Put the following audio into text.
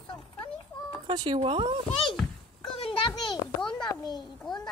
So funny for? Because you are. Hey, going that way, going that way, going that.